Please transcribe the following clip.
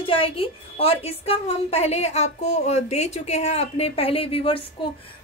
जाएगी। और इसका हम पहले आपको दे चुके हैं अपने पहले व्यूअर्स को।